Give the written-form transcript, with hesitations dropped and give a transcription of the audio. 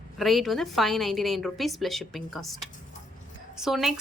Rate வந்து ₹599 plus shipping cost. So next.